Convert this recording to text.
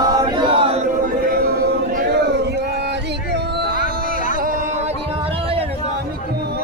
சிவாதிகோ Adinarayana சுவாமிக்கோ.